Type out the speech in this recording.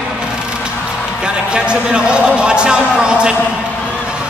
Gotta catch him in a hold him. Watch out, Carlton.